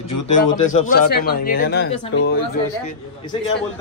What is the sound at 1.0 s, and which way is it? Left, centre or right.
Speech, left.